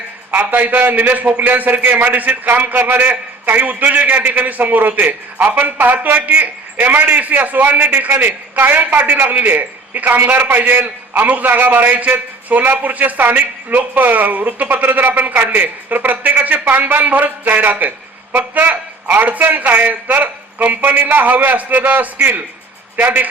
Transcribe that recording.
आता इथं निलेश फोपले यांसारखे एमआयडीसीत काम करणारे काही उद्योजक या ठिकाणी समोर होते. आपण पाहतोय की एमआयडीसी असो, अन्य ठिकाणी कायम पाठी लागलेली आहे की कामगार पाहिजे, अमुक जागा भरायचे. सोलापूरचे स्थानिक लोक वृत्तपत्र जर आपण काढले तर प्रत्येकाचे पानपानभर जाहिरात आहेत. फक्त अडचण काय तर कंपनीला हवे असलेलं स्किल त्या ठिकाणी.